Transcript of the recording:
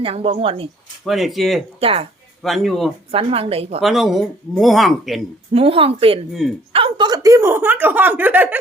หยังบ่งวดนี่ ว่านี่สิ จ้า ฝันอยู่ ฝันวางใดพ่อ ฝันว่าหมูฮ้องเป็น หมูฮ้องเป็น เอ้า ปกติหมูมันก็ฮ้องอยู่แล้ว